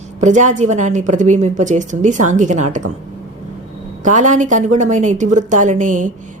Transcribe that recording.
ప్రజాజీవనాన్ని ప్రతిబింబింపచేస్తుంది సాంఘిక నాటకం. కాలానికి అనుగుణమైన ఇతివృత్తాలనే